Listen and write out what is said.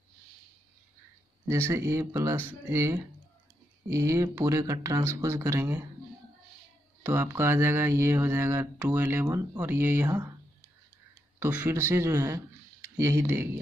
जैसे ए प्लस ए, ये पूरे का ट्रांसपोज करेंगे तो आपका आ जाएगा, ये हो जाएगा 2 11 और ये यहाँ, तो फिर से जो है यही देगी।